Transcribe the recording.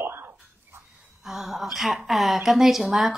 ဢေႃႈၶႃႈ ၵမ်းၼႆႉထိုင်မႃး